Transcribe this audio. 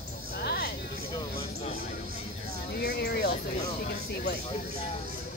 Fun. Do your aerial so she can see what.